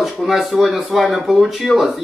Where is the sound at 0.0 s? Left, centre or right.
Centre.